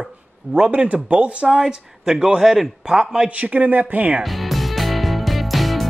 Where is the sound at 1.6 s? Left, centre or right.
Centre.